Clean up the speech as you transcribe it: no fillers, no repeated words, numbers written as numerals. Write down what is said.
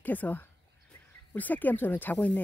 해서 우리 새끼 염소는 자고 있네요.